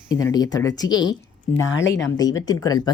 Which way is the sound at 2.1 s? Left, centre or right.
Centre.